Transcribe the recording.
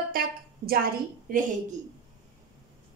तक जारी रहेगी।